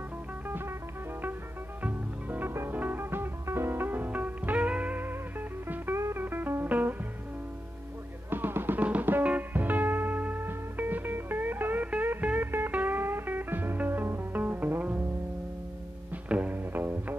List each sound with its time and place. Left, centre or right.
0.5 s music: right
1.8 s music: right
5.9 s music: right
6.2 s music: right
8.3 s music: right
16.1 s music: right